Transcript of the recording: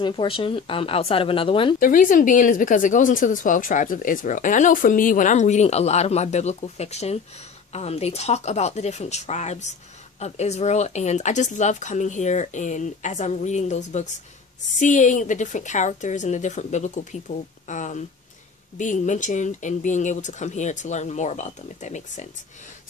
Portion outside of another one. The reason being is because it goes into the 12 tribes of Israel. And I know for me, when I'm reading a lot of my biblical fiction, they talk about the different tribes of Israel, and I just love coming here and as I'm reading those books, seeing the different characters and the different biblical people being mentioned and being able to come here to learn more about them, if that makes sense.